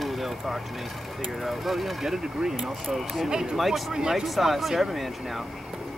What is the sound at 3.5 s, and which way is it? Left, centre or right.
Speech, centre.